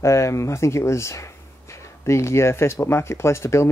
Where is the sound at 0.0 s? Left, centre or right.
Left.